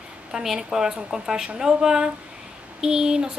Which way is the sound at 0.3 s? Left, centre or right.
Centre.